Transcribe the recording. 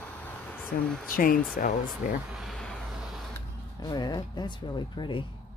Some chain cells there. Oh, yeah, that's really pretty.